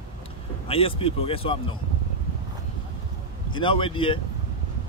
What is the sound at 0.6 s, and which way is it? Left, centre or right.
Speech, left.